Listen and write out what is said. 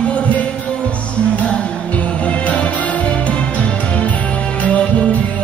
无天。